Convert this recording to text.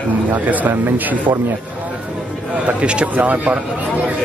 V nějaké své menší formě. Tak ještě uděláme pár.